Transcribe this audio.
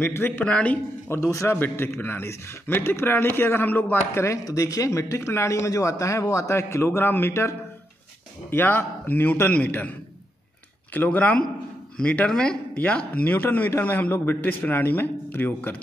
Metric प्रणाली और दूसरा मीट्रिक प्रणाली। मीट्रिक प्रणाली की अगर हम लोग बात करें तो देखिए मीट्रिक प्रणाली में जो आता है वो आता है किलोग्राम मीटर या Newton metre. Kilogram metre में या न्यूटन मीटर में हम लोग मीट्रिक प्रणाली में प्रयोग करते हैं।